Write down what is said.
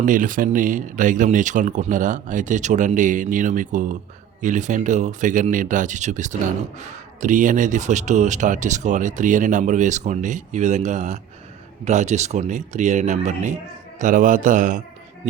ఎలిఫెంట్ని diagram నేర్చుకోవాలనుకుంటున్నారా? అయితే చూడండి, నేను మీకు ఎలిఫెంట్ ఫిగర్ని డ్రా చేసి చూపిస్తున్నాను. 3 అనేది ఫస్ట్ స్టార్ట్ చేసుకోవాలి. 3 అనే నెంబర్ వేసుకోండి. ఈ విధంగా డ్రా చేసుకోండి 3 అనే నెంబర్ని. తర్వాత.